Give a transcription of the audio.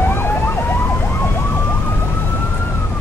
(no speech)